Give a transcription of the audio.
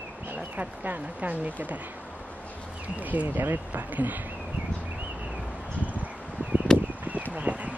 สารพัดก้านนะก้านนี้ก็ได้ โอเคเดี๋ยวไปปักนะ ได้